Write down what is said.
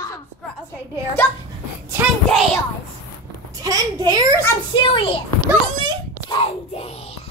Subscribe. Okay, dare. 10 dares. 10 dares? I'm serious. Really? 10 dares.